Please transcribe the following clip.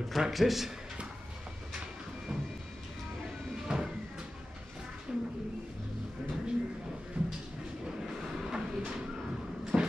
Practice.